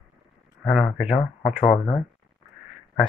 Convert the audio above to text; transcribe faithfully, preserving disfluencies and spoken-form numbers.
Mana, akajon, ochib oldim. Mana.